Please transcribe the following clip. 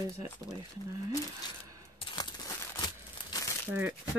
Those out the way for now. So